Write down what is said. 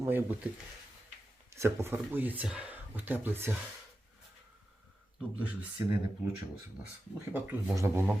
Має бути. Це пофарбується, утеплиться. Ну, ближче до стіни не вийшло у нас. Ну, хіба тут можна було.